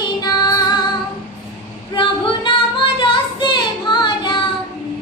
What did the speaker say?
ପ୍ରଭୁ ନାମ ରସେ ଭରା।